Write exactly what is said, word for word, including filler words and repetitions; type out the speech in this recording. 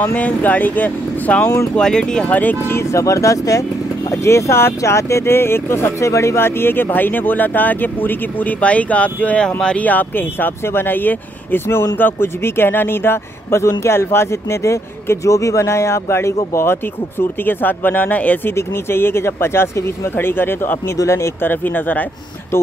Performance, गाड़ी के sound quality, हर एक चीज़ ज़बरदस्त है, जैसा आप चाहते थे। एक तो सबसे बड़ी बात यह कि भाई ने बोला था कि पूरी की पूरी बाइक आप जो है हमारी आपके हिसाब से बनाइए। इसमें उनका कुछ भी कहना नहीं था, बस उनके अल्फाज इतने थे कि जो भी बनाए आप गाड़ी को बहुत ही खूबसूरती के साथ बनाना, ऐसी दिखनी चाहिए कि जब पचास के बीच में खड़ी करें तो अपनी दुल्हन एक तरफ ही नज़र आए। तो।